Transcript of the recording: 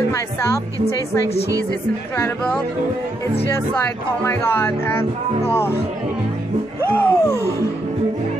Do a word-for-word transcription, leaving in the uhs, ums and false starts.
Myself, it tastes like cheese. It's incredible. It's just like, oh my god, and oh.